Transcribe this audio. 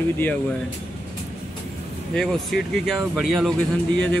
भी दिया हुआ है। देखो सीट की क्या बढ़िया लोकेशन दी है।